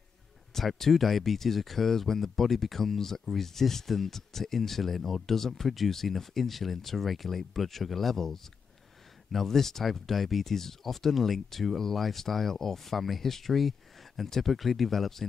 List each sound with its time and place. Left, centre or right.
0.6 s speech: centre